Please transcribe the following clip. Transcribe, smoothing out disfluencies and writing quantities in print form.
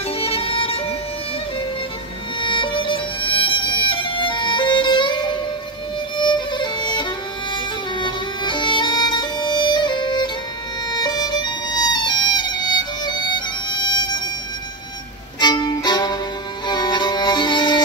(no speech)